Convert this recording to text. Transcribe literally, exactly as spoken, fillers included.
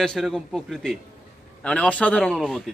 সেরকম প্রকৃতি, মানে অসাধারণ অনুভূতি।